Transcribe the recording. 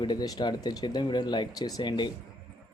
Video start అయితే చేద్దాం. Video like చేసేయండి.